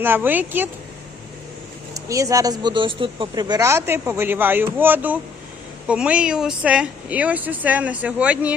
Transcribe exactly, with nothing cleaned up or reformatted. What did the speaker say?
На викид. І зараз буду ось тут поприбирати, повиліваю воду, помию усе. І ось усе на сьогодні.